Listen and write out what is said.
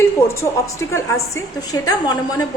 করছো, অবস্টিকল আসছে, তো সেটা মনে মনে।